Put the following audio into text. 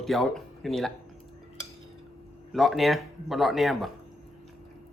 เตี๋ยวอยู่นี่ละ เลาะเนี่ยบ่เลาะเนี่ยบ่